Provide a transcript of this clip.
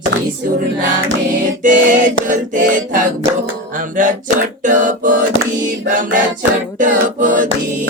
যিশুর নামেতে জ্বলতে থাকবো। আমরা ছোট্ট প্রদীপ, আমরা ছোট্ট প্রদীপ।